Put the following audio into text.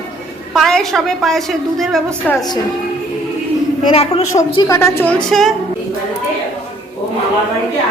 পায়েস হবে, পায়েসের দুধের ব্যবস্থা আছে। এর এখনো সবজি কাটা চলছে।